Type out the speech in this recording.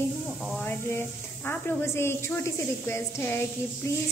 हूँ। और आप लोगों से एक छोटी सी रिक्वेस्ट है कि प्लीज़।